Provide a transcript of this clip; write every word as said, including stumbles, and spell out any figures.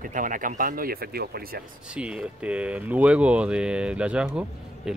Que estaban acampando y efectivos policiales. Sí, este, luego del hallazgo, el